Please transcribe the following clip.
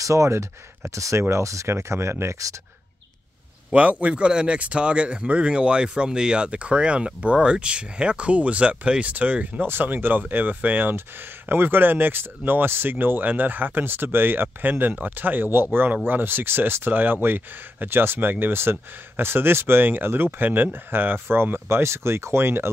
Excited to see what else is going to come out next. Well, we've got our next target moving away from the crown brooch. How cool was that piece too? Not something that I've ever found. And we've got our next nice signal, and that happens to be a pendant. I tell you what, we're on a run of success today, aren't we? Just magnificent. So this being a little pendant from basically Queen